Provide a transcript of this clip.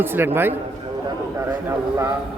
বলছিলেন ভাই?